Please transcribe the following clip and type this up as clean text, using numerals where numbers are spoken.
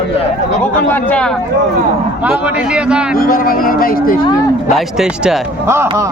কখন বাচ্চা মা বাড়ি নিয়ে যান। 22-23টা।